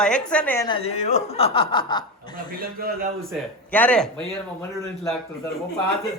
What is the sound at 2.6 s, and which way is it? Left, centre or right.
Speech, right.